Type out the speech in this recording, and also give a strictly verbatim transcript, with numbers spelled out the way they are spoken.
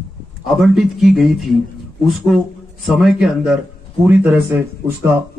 आवंटित की गई थी, उसको समय के अंदर पूरी तरह से उसका।